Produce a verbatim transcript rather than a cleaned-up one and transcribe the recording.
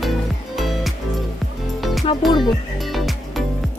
অপূর্ব।